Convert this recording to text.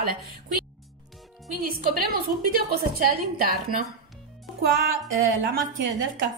Quindi scopriamo subito cosa c'è all'interno. Qua la macchina del caffè.